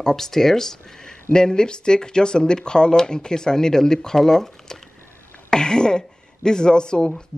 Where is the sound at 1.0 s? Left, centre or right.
Left.